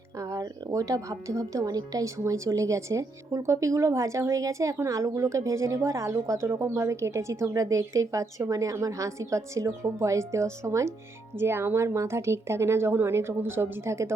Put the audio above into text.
আর ওইটা ভাবতে ভাবতে অনেকটাই সময় চলে গেছে। ফুলকপিগুলো ভাজা হয়ে গেছে, এখন আলুগুলোকে ভেজে নেবো। আর আলু কত রকমভাবে কেটেছি তোমরা দেখতেই পাচ্ছ, মানে আমার হাসি পাচ্ছিলো খুব ভয়েস দেওয়ার সময়, যে আমার মাথা ঠিক থাকে না যখন অনেক রকম সবজি থাকে।